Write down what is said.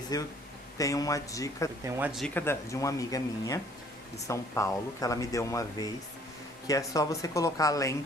Eu tenho uma dica de uma amiga minha de São Paulo, que ela me deu uma vez, que é só você colocar a lente.